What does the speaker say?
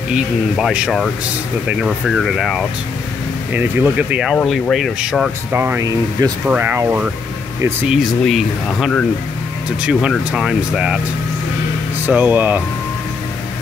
Eaten by sharks, that they never figured it out. And if you look at the hourly rate of sharks dying just per hour, it's easily 100 to 200 times that. So